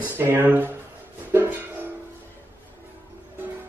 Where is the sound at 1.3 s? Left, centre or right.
Right.